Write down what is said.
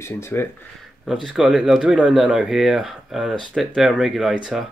Into it. And I've just got a little Arduino Nano here and a step down regulator.